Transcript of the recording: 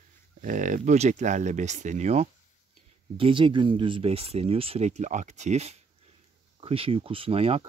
Böceklerle besleniyor. Gece gündüz besleniyor. Sürekli aktif. Kış uykusuna.